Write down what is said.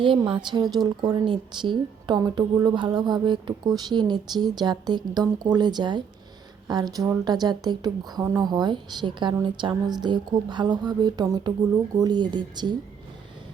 মাছের ঝোল করে নিচ্ছি। টমেটোগুলো ভালোভাবে একটু কষিয়ে নিচ্ছি যাতে একদম গলে যায় আর ঝোলটা যাতে একটু ঘন হয়, সে কারণে চামচ দিয়ে খুব ভালোভাবে টমেটোগুলো গলিয়ে দিচ্ছি।